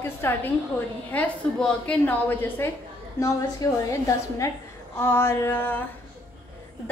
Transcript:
Starting हो रही है सुबह के 9 बजे से, 9 बज के हो रहे हैं 10 मिनट और।